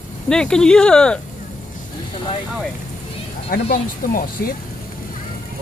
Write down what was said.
Hindi, can you use a... Okay. Ano bang gusto mo? Seat?